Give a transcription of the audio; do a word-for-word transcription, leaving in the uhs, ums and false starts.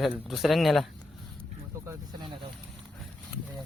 दुसऱ्याने नेला. मग तो काय दिसत नाही ना.